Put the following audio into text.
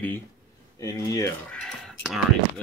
And yeah, all right.